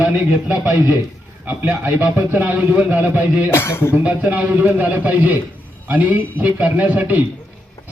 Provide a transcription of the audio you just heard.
घेतला पाहिजे. आपल्या आईबापाचं नाव उज्ज्वल झालं पाहिजे, आपल्या कुटुंबाचं नाव उज्ज्वल झालं पाहिजे आणि हे करण्यासाठी.